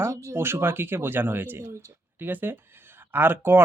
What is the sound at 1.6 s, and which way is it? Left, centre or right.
Speech, right.